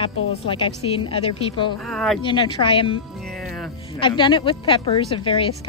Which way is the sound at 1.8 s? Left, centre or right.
Centre.